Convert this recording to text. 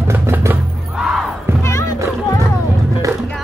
How in the world?